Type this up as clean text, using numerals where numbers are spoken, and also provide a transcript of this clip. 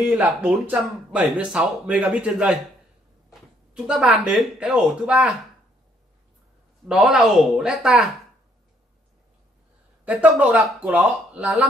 Là 476 megabit trên giây. Chúng ta bàn đến cái ổ thứ ba, đó là ổ Letta. Cái tốc độ đọc của nó là